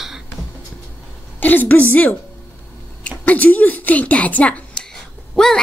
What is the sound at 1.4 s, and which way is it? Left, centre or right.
A woman's voice, left.